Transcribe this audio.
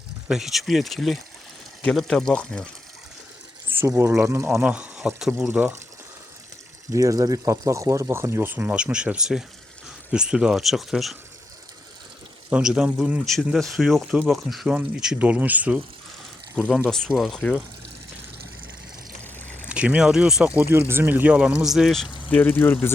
Ve hiçbir yetkili gelip de bakmıyor. Su borularının ana hattı burada. Bir yerde bir patlak var. Bakın yosunlaşmış hepsi. Üstü de açıktır. Önceden bunun içinde su yoktu. Bakın şu an içi dolmuş su. Buradan da su akıyor. Kimi arıyorsak o diyor bizim ilgi alanımız değil. Diğeri diyor bizim.